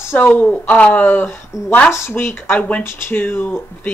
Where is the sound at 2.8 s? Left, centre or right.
Left.